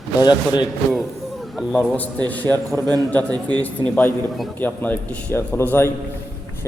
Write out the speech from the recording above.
দয়া করে একটু আল্লাহর ওয়াস্তে শেয়ার করবেন, যাতে ফিলিস্তিনি ভাইদের পক্ষে আপনার একটি শেয়ার হলো যায়।